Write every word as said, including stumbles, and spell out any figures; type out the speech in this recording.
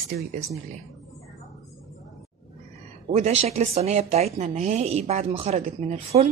تستوي بإذن الله. وده شكل الصينية بتاعتنا النهائي بعد ما خرجت من الفرن.